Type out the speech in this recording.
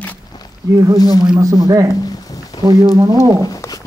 いうふうに思いますので、こういうものを。